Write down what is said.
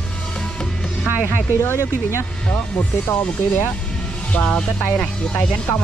Hai cây đỡ nhé quý vị nhé. Đó, một cây to một cây bé. Và cái tay này thì tay vén cong.